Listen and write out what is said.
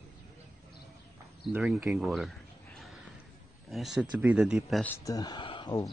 Drinking water. It's said to be the deepest of